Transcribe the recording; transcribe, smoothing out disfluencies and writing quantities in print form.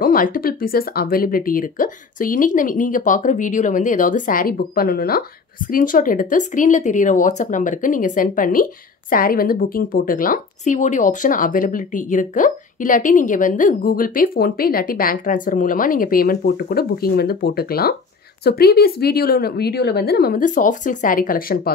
Multiple pieces availability இருக்குது. So இன்றைக்கி நீங்கள் பார்க்குற வீடியோவில் வந்து ஏதாவது saree book பண்ணணும்னா ஸ்க்ரீன்ஷாட் எடுத்து ஸ்க்ரீனில் தெரியிற வாட்ஸ்அப் நம்பருக்கு நீங்கள் சென்ட் பண்ணி saree வந்து புக்கிங் போட்டுக்கலாம். COD option availability இருக்குது. இல்லாட்டி நீங்கள் வந்து கூகுள் பே, ஃபோன்பே இல்லாட்டி பேங்க் ட்ரான்ஸ்ஃபர் மூலமாக நீங்கள் பேமெண்ட் போட்டு கூட புக்கிங் வந்து போட்டுக்கலாம். ஸோ ப்ரீவியஸ் வீடியோவில் வந்து நம்ம வந்து soft silk saree collection பார்த்தோம்.